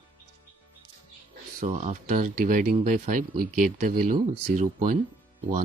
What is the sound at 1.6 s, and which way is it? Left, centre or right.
Speech, right.